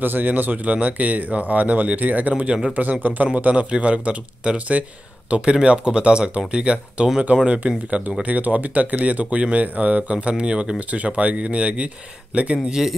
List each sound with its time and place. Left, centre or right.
0.0 s a man's voice: right